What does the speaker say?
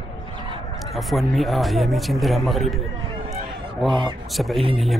عفوا 100 هي 200 درهم مغربي، و70 هي.